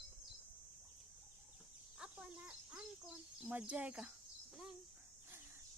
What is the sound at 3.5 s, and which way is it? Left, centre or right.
Speech, right.